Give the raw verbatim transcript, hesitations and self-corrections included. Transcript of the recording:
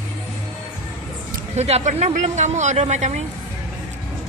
Sudah pernah belum kamu order macam ni?